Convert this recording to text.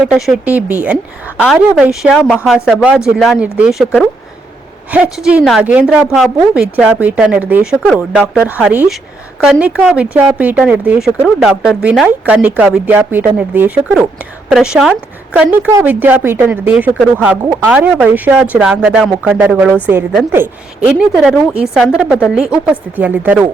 ವೆಂಕಟಶೆಟ್ಟಿ B N, Aryavaishya Mahasabha ಜಿಲ್ಲಾ ನಿರ್ದೇಶಕರು HG Nagendra Babu, ವಿದ್ಯಾಪೀಠ ನಿರ್ದೇಶಕರು ಡಾಕ್ಟರ್ ಹರೀಶ್, ಕನ್ನಿಕಾ ವಿದ್ಯಾಪೀಠ ನಿರ್ದೇಶಕರು ಡಾಕ್ಟರ್ ವಿನಯ್, ಕನ್ನಿಕಾ ವಿದ್ಯಾಪೀಠ ನಿರ್ದೇಶಕರು ಪ್ರಶಾಂತ್, ಕನ್ನಿಕಾ ವಿದ್ಯಾಪೀಠ ನಿರ್ದೇಶಕರು ಹಾಗೂ ಆರ್ಯವೈಶ್ಯ ಜನಾಂಗದ ಮುಖಂಡರುಗಳು ಸೇರಿದಂತೆ ಇನ್ನಿತರರು ಈ ಸಂದರ್ಭದಲ್ಲಿ ಉಪಸ್ಥಿತಿಯಲ್ಲಿದ್ದರು.